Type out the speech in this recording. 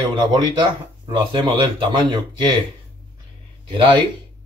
Una bolita, lo hacemos del tamaño que queráis.